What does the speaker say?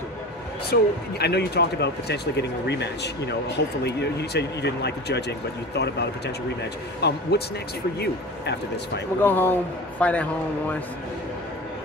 So I know you talked about potentially getting a rematch. You know, hopefully, you said you didn't like the judging, but you thought about a potential rematch. What's next for you after this fight? I'm gonna go home, fight at home once.